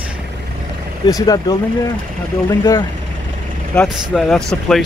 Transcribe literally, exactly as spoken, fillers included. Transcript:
Do you see that building there? That building there? That's the, that's the place.